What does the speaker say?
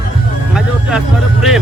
माझ्यावरती असणारं प्रेम.